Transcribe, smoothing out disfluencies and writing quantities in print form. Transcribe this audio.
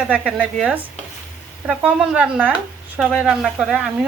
দেখেন না বিয়াস, এটা কমন রান্না, সবাই রান্না করে, আমিও।